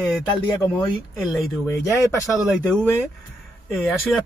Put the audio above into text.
Tal día como hoy en la ITV. Ya he pasado la ITV, ha sido una